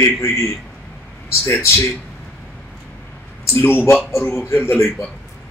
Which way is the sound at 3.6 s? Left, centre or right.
Left.